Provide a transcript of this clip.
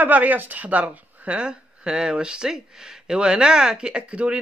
باغياش تحضر. ها واش شتي؟ ايوا هنا كياكدوا.